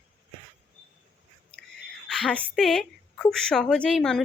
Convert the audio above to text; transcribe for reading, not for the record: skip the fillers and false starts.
হাসতে খুব সহজেই মানুষ।